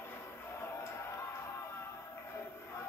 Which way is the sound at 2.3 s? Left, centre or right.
Left.